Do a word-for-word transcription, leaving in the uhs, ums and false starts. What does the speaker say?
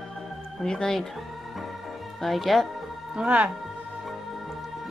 What do you think? Like it? Okay.